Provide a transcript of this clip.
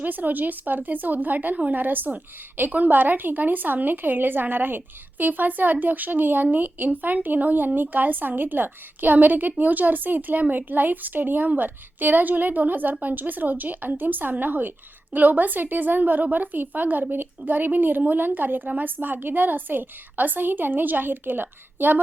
रोजी स्पर्धेचं उद्घाटन होणार असून एकूण 12 ठिकाणी सामने खेळले जाणार आहेत. फिफाचे अध्यक्ष गियानी इन्फॅन्टिनो यांनी काल सांगितलं की अमेरिकेत न्यू जर्सी इथल्या मेटलाईफ स्टेडियमवर 13 जुलै 2025 रोजी अंतिम सामना होईल. ग्लोबल सिटीझनबरोबर फिफा गरिबी निर्मूलन कार्यक्रमास भागीदार असेल, असंही त्यांनी जाहीर केलं.